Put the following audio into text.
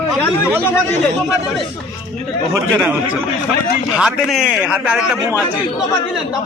হচ্ছে না, হচ্ছে না। হাতে নে, হাতে আরেকটা বোম আছে।